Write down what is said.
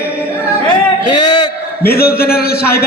Major general Saheb.